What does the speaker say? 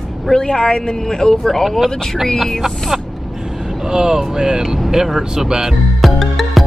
Really high and then went over all the trees. Oh man, it hurt so bad.